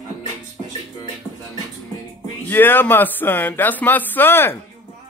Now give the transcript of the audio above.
Yeah, my son. That's my son.